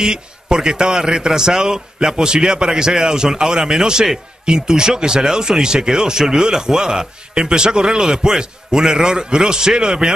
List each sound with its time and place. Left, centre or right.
0.0 s speech: centre